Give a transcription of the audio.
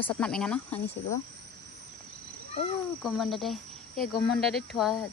Satna am·engana, angni segipa. Oh, gomondade. Ia gomondade toa.